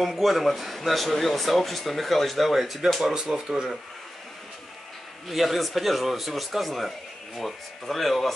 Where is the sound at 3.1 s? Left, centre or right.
Centre.